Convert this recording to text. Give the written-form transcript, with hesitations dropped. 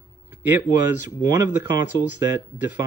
It was one of the consoles that